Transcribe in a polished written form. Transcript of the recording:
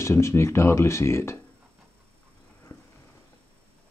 Distance and you can hardly see it.